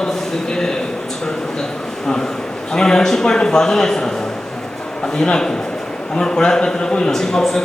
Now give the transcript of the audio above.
ಇದಕ್ಕೆ ಮುನ್ಸಿಪಾಲ್ಟಿ. ಹಾಂ, ಆಮೇಲೆ ಮುನ್ಸಿಪಾಲ್ಟಿ ಬಾಜುನೇ ಸರ್ ಅದು. ಅದು ಏನೂ ಹಾಕಿಲ್ಲ. ಆಮೇಲೆ ಕೊಳಕ್ಕೆ ಹತ್ರಕ್ಕೂ ಏನೂ ಹಾಕಿಲ್ಲ.